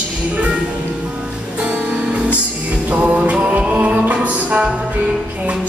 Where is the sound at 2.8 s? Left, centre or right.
Right.